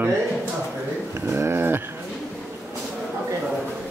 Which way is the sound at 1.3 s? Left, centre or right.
Right.